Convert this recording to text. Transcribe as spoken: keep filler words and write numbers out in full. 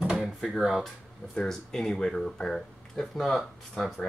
and figure out if there's any way to repair it. If not, it's time for